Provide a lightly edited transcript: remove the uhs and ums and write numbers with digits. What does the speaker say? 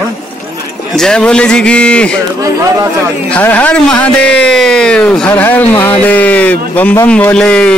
जय भोले जी की। हर हर महादेव, हर हर महादेव, बम बम भोले।